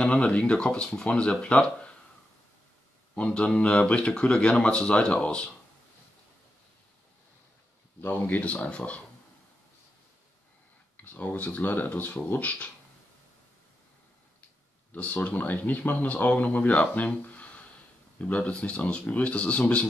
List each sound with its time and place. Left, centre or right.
0.0 s speech: centre
3.2 s speech: centre
8.0 s speech: left
11.1 s speech: left
14.9 s speech: left